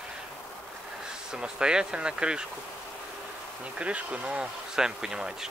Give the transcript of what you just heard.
Самостоятельно крышку. Не крышку, но сами понимаете.